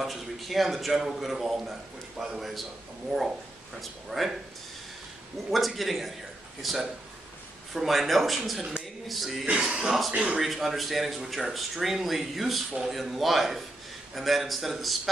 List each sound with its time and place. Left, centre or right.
0.0 s a man's voice: centre
5.5 s a man's voice: centre
9.5 s speech: centre
10.4 s a man's voice: centre